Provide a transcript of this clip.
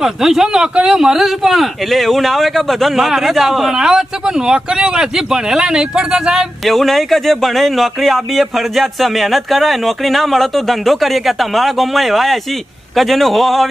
બધું શું નોકરીઓ મરે છે પણ. એટલે એવું ના હોય કે બધા નોકરી જ આવે. ભણાવે છે પણ નોકરીઓ હજી ભણેલા નહીં પડતા સાહેબ. એવું નહીં કે જે ભણે નોકરી આપી એ ફરજિયાત છે. મહેનત કરાય, નોકરી ના મળે તો ધંધો કરીએ. કે તમારા ગામમાં એવા હશી કે જેને હો હો.